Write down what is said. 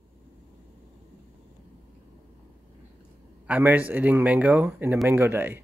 Amir is eating mango in the mango day.